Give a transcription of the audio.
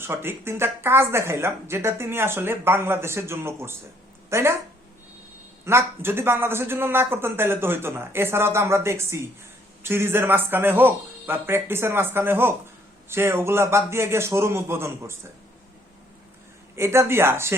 সঠিক তিনটা কাজ দেখাইলাম যেটা তিনি আসলে বাংলাদেশের জন্য করছে, তাই না? না, যদি বাংলাদেশের জন্য না করতেন তাহলে তো হইতো না। এছাড়াও তো আমরা দেখছি সিরিজের মাঝখানে হোক বা প্র্যাকটিসের মাঝখানে হোক, সে ওগুলা বাদ দিয়ে গিয়ে শোরুম উদ্বোধন করছে। এটা দিয়া সে।